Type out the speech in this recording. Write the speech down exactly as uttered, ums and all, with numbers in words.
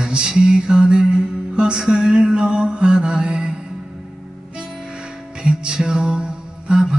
시간을 거슬러 하나의 빛으로 남아.